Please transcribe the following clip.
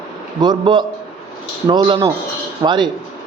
గోర్బునోవ్లను వారి.